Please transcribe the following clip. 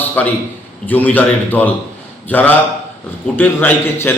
কারী জমিদারের দল, যারা কোর্টের রায়কে।